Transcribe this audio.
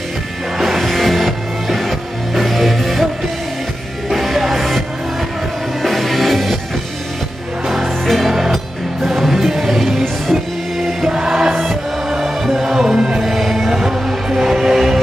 Não tem explicação, não tem explicação, não tem, não tem.